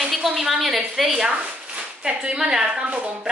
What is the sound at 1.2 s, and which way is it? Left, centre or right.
A woman's voice, right.